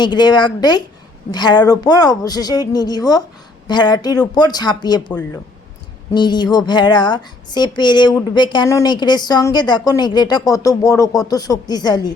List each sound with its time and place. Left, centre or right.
0.0 s a woman's voice: centre